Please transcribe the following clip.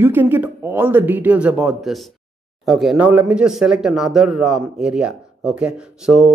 You can get all the details about this. Okay, now let me just select another area. Okay, so